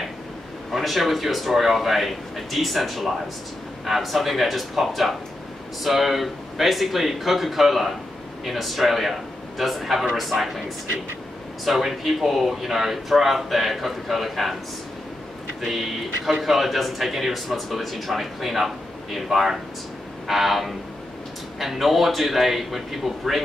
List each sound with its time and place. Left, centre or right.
0.7 s speech: centre
11.6 s speech: centre
15.6 s speech: centre